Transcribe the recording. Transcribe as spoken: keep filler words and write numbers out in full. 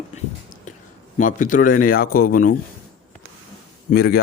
మా పితరుడైన యాకోబును మీరు.